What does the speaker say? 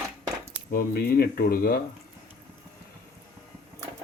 അപ്പോൾ മീൻ ഇട്ട് കൊടുക്കുക.